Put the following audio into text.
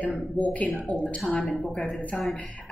Them walk in all the time and book over the phone.